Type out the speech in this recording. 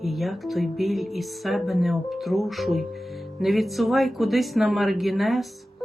І як той біль із себе не обтрушуй, не відсувай кудись на маргінес.